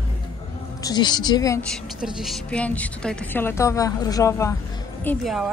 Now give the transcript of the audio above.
39, 45, tutaj te fioletowe, różowe i białe.